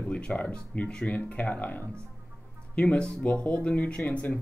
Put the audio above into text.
Charged nutrient cations. Humus will hold the nutrients in